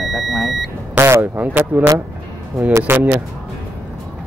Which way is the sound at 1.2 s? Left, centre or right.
Right.